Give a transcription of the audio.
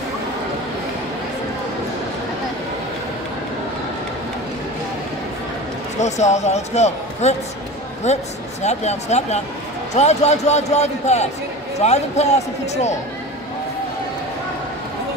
Let's go, Salazar. Let's go. Grips, grips. Snap down, snap down. Drive, drive, drive, drive, and pass. Drive and pass and control.